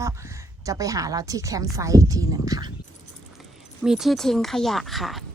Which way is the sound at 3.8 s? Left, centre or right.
Centre.